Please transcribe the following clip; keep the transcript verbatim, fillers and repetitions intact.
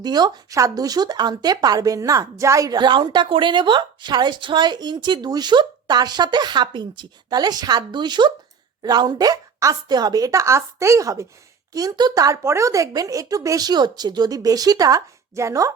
দিয়েও সাত দুই সুত আনতে পারবেন না। যাই রাউন্ডটা করে নেব সাড়ে ছয় ইঞ্চি দুই সুত, তার সাথে হাফ ইঞ্চি, তাহলে সাত দুই সুত রাউন্ডে আসতে হবে, এটা আসতেই হবে। কিন্তু তারপরেও দেখবেন একটু বেশি হচ্ছে, যদি বেশিটা যেন।